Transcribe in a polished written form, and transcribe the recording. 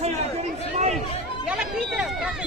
יאללה פיטר!